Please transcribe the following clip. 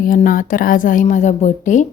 यांना. तर आज आहे माझा बर्थडे.